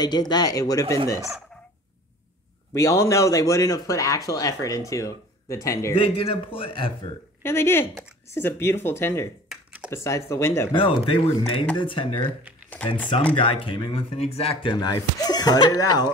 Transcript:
They did that, it would have been this. We all know they wouldn't have put actual effort into the tender. They didn't put effort. Yeah, they did. This is a beautiful tender. Besides the window part. No, they were made the tender, then some guy came in with an X-Acto knife, cut it out.